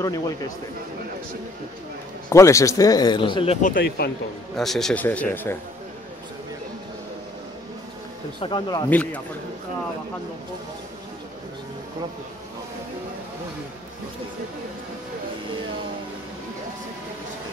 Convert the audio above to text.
Dron igual que este. ¿Cuál es este? Es el DJI Phantom. Ah, sí. Se está acabando la batería, por eso está bajando un poco. El.